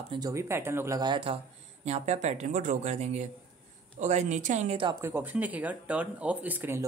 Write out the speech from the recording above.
आपने जो भी पैटर्न लॉक लगाया था यहाँ पे आप पैटर्न को ड्रॉ कर देंगे। और गाइस नीचे आएंगे तो आपको एक ऑप्शन दिखेगा turn off screen lock.